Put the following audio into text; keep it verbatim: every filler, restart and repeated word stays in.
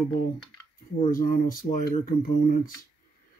Horizontal slider components.